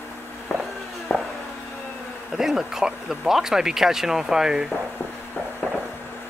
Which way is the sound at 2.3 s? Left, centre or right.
Centre.